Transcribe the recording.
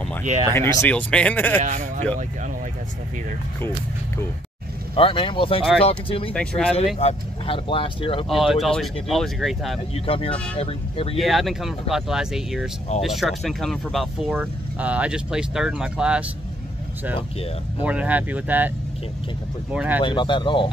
On my brand new seals, man. Yeah, I don't like that stuff either. Cool, cool. All right, man. Well, thanks for talking to me. Thanks for having me. I had a blast here. I hope you enjoyed this weekend, always a great time. You come here every year? Yeah, I've been coming for about the last 8 years. Oh, this truck's been coming for about 4. I just placed third in my class, so Fuck yeah. More than happy with that. Can't complain about that at all.